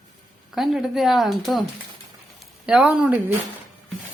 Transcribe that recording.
ಕಂಡು ಹಿಡ್ದ್ಯಾ ಅಂತೂ. ಯಾವಾಗ ನೋಡಿದ್ವಿ?